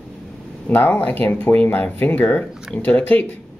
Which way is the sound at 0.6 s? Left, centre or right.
Left.